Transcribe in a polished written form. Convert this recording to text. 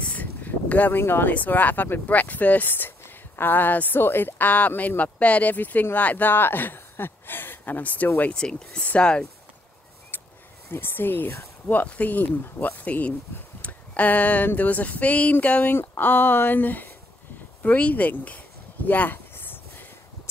Going on. It's all right. I've had my breakfast, sorted out, made my bed, everything like that. And I'm still waiting. So let's see what theme. There was a theme going on, breathing. Yes.